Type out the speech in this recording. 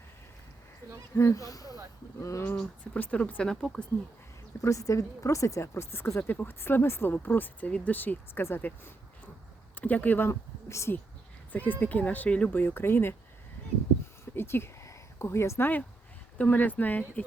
Це просто робиться на показ, ні. Це проситься, просто сказати, слабе слово, проситься від душі сказати. Дякую вам всі, захисники нашої любої України. І ті, кого я знаю, хто мене знає, і